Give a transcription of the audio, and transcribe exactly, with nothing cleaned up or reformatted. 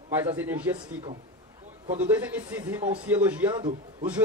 Mas as energias ficam. Quando dois M Cs rimam se elogiando, os